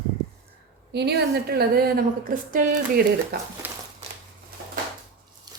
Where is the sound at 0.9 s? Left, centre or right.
Right.